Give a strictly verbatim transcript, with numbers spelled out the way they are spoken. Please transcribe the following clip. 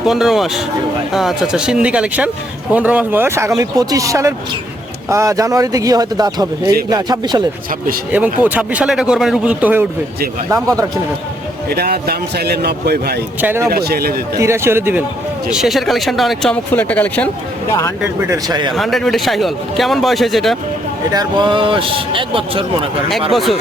পনেরো মাস। আচ্ছা আচ্ছা, সিন্ধি কালেকশন, পনেরো মাস বয়স। আগামী পঁচিশ সালের আহ, জানুয়ারিতে গিয়ে হয়তো দাঁত হবে, এই না ছাব্বিশ সালের, ছাব্বিশ। এবং ছাব্বিশ সালে এটা কোরবানির উপযুক্ত হয়ে উঠবে। জি ভাই। দাম কত রাখছেন এটা? এটা দাম চাইলে নব্বই ভাই, চাইলে নব্বই, তিরাশি হলে দিতে। তিরাশি হলে দিবেন। শেষের কালেকশনটা অনেক চমকফুল একটা কালেকশন। এটা hundred metre Sahiwal. Hundred metre Sahiwal. কেমন বয়স হয়েছে এটা? এটার বয়স এক বছর মনে করেন। এক বছর।